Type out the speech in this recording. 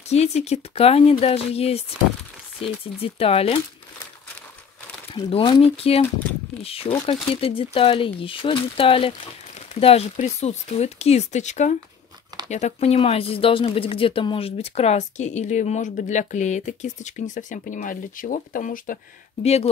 Пакетики, ткани даже есть. Все эти детали. Домики, еще какие-то детали, еще детали. Даже присутствует кисточка. Я так понимаю, здесь должны быть где-то, может быть, краски или, может быть, для клея эта кисточка. Не совсем понимаю, для чего, потому что бегло.